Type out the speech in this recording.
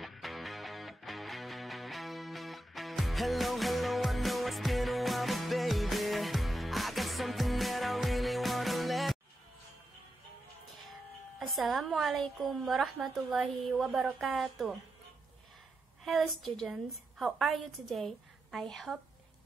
Hello, hello, I know it's been a while, but baby, I got something that I really wanna let. Assalamualaikum warahmatullahi wabarakatuh. Hello students, how are you today? I hope